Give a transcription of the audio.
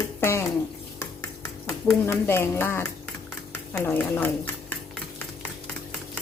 แป้ง ผักบุ้งน้ำแดงราด อร่อยอร่อย